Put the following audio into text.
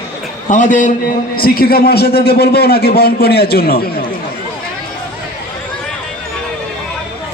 আমাদের শিক্ষিকা মহাশয়দেরকে বলবো ওনাকে বরণ করে নেওয়ার জন্য।